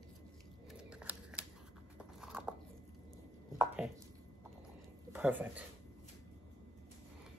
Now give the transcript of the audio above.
Okay, perfect.